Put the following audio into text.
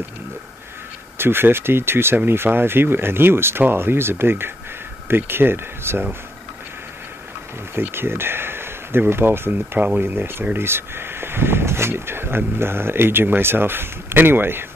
250, 275. He was tall. He was a big, big kid. So, a big kid. They were both probably in their 30s. I'm aging myself. Anyway.